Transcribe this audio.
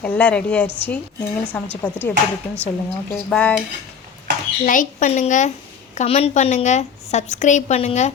எல்லாம் ரெடி ஆயிடுச்சு. நீங்களும் சமைச்சு பார்த்துட்டு எப்படி இருக்குன்னு சொல்லுங்கள். Okay, பாய். லைக் பண்ணுங்கள், கமெண்ட் பண்ணுங்கள், சப்ஸ்கிரைப் பண்ணுங்கள்.